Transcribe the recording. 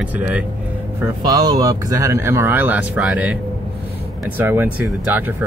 Today for a follow-up because I had an MRI last Friday, and so I went to the doctor for